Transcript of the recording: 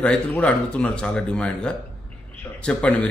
రైతులు కూడా అడుగుతున్నారు చాలా డిమాండ్గా. చెప్పండి మీరు.